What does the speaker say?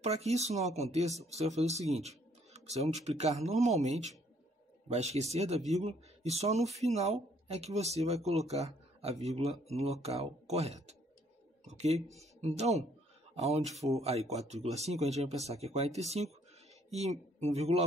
Para que isso não aconteça, você vai fazer o seguinte: você vai multiplicar normalmente, vai esquecer da vírgula e só no final é que você vai colocar a vírgula no local correto, ok? Então, aonde for aí 4,5, a gente vai pensar que é 45 e 1,1.